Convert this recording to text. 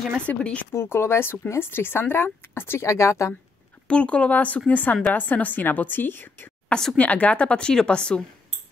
Můžeme si blíž půlkolové sukně střih Sandra a střih Agáta. Půlkolová sukně Sandra se nosí na bocích a sukně Agáta patří do pasu.